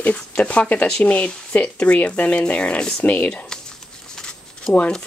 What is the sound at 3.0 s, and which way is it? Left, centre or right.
Speech, left.